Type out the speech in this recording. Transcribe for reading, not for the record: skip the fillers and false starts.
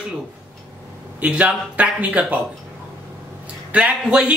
लो, exam track नहीं कर पाओगे। ट्रैक वही।